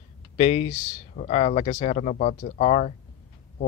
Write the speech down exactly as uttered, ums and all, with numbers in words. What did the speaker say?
Base, uh, like I said, I don't know about the R.